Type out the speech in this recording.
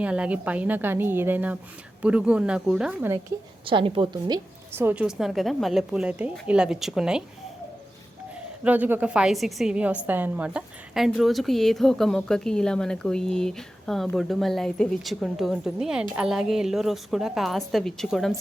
అలాగే పైన కానీ ఏదైనా పురుగు ఉన్నా కూడా మనకి చనిపోతుంది. సో చూస్తున్నారు కదా, మల్లెపూలు అయితే ఇలా విచ్చుకున్నాయి. రోజుకు ఒక 5-6 ఇవి వస్తాయన్నమాట. అండ్ రోజుకు ఏదో ఒక మొక్కకి ఇలా మనకు ఈ బొడ్డు మల్లె అయితే విచ్చుకుంటూ ఉంటుంది. అండ్ అలాగే ఎల్లో రోజ్ కూడా కాస్త విచ్చుకోవడం.